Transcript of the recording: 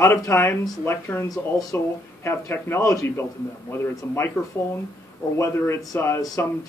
A lot of times, lecterns also have technology built in them, whether it's a microphone or whether it's some